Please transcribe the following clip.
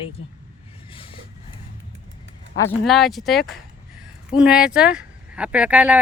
अजून लावायची तर एक उन्हाळ्याचं आपल्याला काय लावायचं.